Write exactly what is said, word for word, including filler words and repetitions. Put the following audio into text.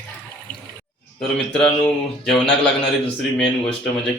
तर मित्रांनो, जेवणाक लागणारी दुसरी मेन गोष्ट म्हणजे.